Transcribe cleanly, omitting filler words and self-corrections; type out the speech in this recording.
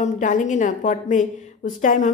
हम डालेंगे ना पॉट में, उस टाइम हम।